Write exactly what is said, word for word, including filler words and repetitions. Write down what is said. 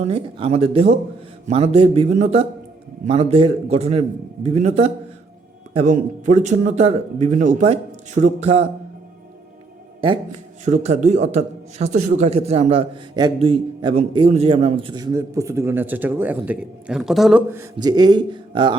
আমাদের দেহ, মানবদেহের বিভিন্নতা, মানবদেহের গঠনের বিভিন্নতা এবং পরিচ্ছন্নতার বিভিন্ন উপায়, সুরক্ষা এক, সুরক্ষা দুই, অর্থাৎ স্বাস্থ্য সুরক্ষার ক্ষেত্রে আমরা এক, দুই এবং এই অনুযায়ী আমরা আমাদের ছোটো ছোটো প্রস্তুতিগুলো নেওয়ার চেষ্টা করবো এখন থেকে। এখন কথা হলো যে এই।